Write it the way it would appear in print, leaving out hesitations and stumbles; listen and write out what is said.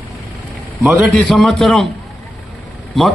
మొదటి సంవత్సరం.